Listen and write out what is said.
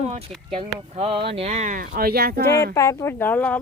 Ceev ceev khov niam, os ya. Ntshe pais puag tod los.